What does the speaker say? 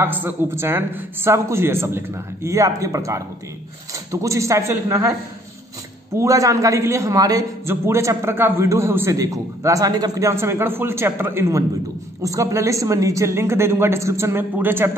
उपचयन, सब कुछ ये सब लिखना है। ये आपके प्रकार होते हैं। तो कुछ इस टाइप से लिखना है। पूरा जानकारी के लिए हमारे जो पूरे चैप्टर का वीडियो है उसे देखो, रासायनिक अपक्रिया समीकरण full chapter in one video, उसका प्लेलिस्ट मैं नीचे लिंक दे दूंगा डिस्क्रिप्शन में, पूरे चैप्टर।